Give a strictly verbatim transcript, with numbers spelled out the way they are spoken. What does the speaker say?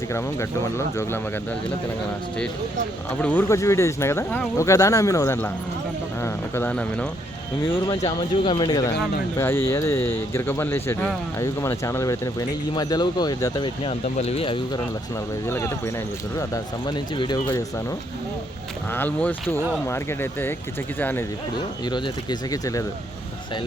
గ్రామం, గట్టు మండలం, జోగులాంబ గద్వాల జిల్లా, తెలంగాణ స్టేట్. అప్పుడు ఊరికొచ్చి వీడియో చేసిన కదా, ఒక దాని అమ్మినావు దాంట్లో. ఆ, ఒక దాని అమ్మినావు. మీ ఊరు మంచి ఆ మంచిగా అమ్మిండు కదా. అవి ఏది గిరక పనులు వేసేటి అవి ఒక మన ఛానల్ పెడితేనే పోయినాయి. ఈ మధ్యలో ఒక జత పెట్టినాయి అంతంపల్లివి, అవి ఒక రెండు లక్షల నలభై వేలకైతే పోయినాయని చెప్పారు. దానికి సంబంధించి వీడియో కూడా చేస్తాను. ఆల్మోస్ట్ మార్కెట్ అయితే కిచకిచ అనేది ఇప్పుడు. ఈ రోజు అయితే కిచకిచ లేదు. సైలెంట్.